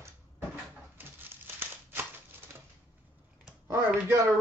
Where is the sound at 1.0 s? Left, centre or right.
Right.